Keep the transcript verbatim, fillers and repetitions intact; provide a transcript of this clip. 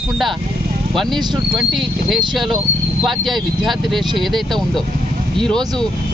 కాకుండా one is to twenty రేషియోలో ఉపాధ్యాయ విద్యార్థి రేషియో ఏదైతే ఉందో ఈరోజు.